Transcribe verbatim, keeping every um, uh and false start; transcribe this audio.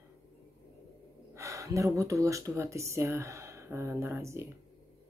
На роботу влаштуватися наразі.